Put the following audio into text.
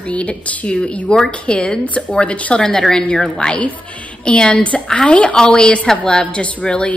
Read to your kids or the children that are in your life. And I always have loved just really